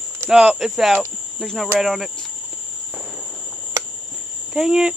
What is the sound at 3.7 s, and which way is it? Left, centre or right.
Cricket, right.